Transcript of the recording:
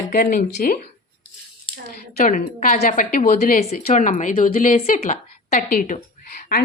దగ్గర నుంచి చూడండి, కాజా పట్టి వదిలేసి చూడండి అమ్మ, ఇది వదిలేసి ఇట్లా 32.